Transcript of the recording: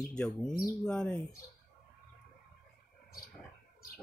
De algum lugar aí.